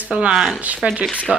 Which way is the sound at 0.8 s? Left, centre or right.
Right.